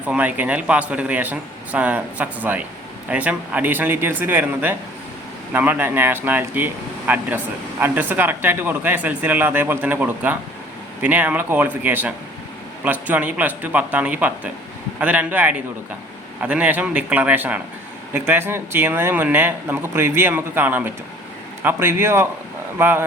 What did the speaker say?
Confirm ആയി കഴിഞ്ഞാൽ password creation success ആയി. അതിനുശേഷം അഡീഷണൽ ഡീറ്റെയിൽസിൽ വരുന്നത് നമ്മുടെ നാഷണാലിറ്റി, അഡ്രസ്സ് കറക്റ്റായിട്ട് കൊടുക്കുക. എസ്എൽസിയിലുള്ള അതേപോലെ തന്നെ കൊടുക്കുക. പിന്നെ നമ്മളെ ക്വാളിഫിക്കേഷൻ +2 ആണെങ്കിൽ +2, 10 ആണെങ്കിൽ 10, അത് രണ്ടും ആഡ് ചെയ്ത് കൊടുക്കുക. അതിനുശേഷം ഡിക്ലറേഷനാണ്. ഡിക്ലറേഷൻ ചെയ്യുന്നതിന് മുന്നേ നമുക്ക് പ്രിവ്യൂ നമുക്ക് കാണാൻ പറ്റും. ആ പ്രിവ്യൂ.